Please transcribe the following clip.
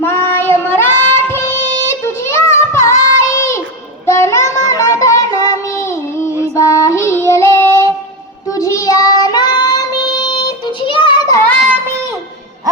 माय मराठी तुझिया पायी तन मन धन मी वाहियले, तुझिया नामी तुझिया धामी.